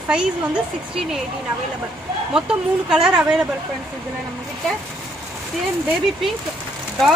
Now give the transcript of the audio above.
Size வந்து 16-18 available. மொத்தம் 3 colour available friends. இதில் நம்மக்கிட்ட same baby pink, dark.